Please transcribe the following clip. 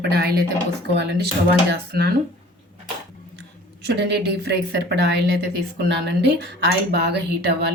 ఇప్పుడు ఆయిల్ అయితే పోసుకోవాలండి. Stove on చేస్తున్నాను. చూడండి, డీప్ ఫ్రైకి సరిపడా ఆయిల్ని అయితే తీసుకున్నానండి. ఆయిల్ బాగా హీట్ అవ్వాలి.